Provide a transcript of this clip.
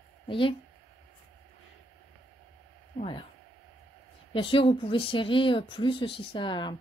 Voyez? Voilà. Bien sûr, vous pouvez serrer plus si ça.